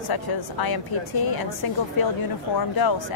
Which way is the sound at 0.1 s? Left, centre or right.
Left.